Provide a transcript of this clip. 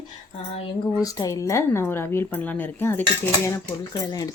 எங்கள் ஊர் ஸ்டைலில் நான் ஒரு அவியல் பண்ணலான்னு இருக்கேன். அதுக்கு தேவையான பொருட்கள் எல்லாம் எடுத்து.